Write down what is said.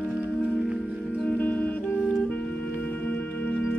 (no speech)